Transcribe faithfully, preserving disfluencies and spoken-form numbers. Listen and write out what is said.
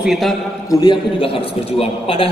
Vita kuliah pun juga harus berjuang. Pada